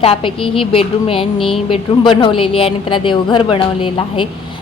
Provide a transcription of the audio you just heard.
त्यापैकी ही बेडरूम यांनी बेडरूम बनवलेली आहे आणि त्याला देवघर बनवलेलं आहे.